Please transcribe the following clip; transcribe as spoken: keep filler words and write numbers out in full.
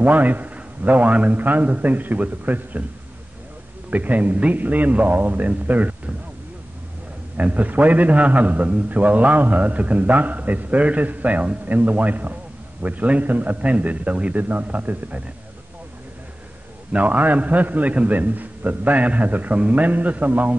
Wife, though I'm inclined to think she was a Christian, became deeply involved in Spiritism and persuaded her husband to allow her to conduct a Spiritist seance in the White House, which Lincoln attended, though he did not participate in. Now, I am personally convinced that that has a tremendous amount